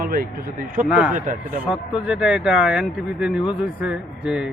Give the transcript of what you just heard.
ভাই, একটু যদি সত্য যেটা সেটা বলেন। সত্য যেটা, এটা এনটিভিতে নিউজ হয়েছে যে।